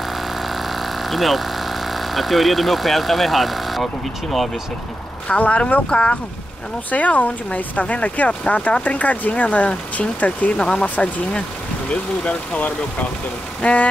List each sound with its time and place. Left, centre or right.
0.1 s engine: centre
5.4 s speech: left
6.9 s speech: left
10.6 s speech: left
13.6 s speech: left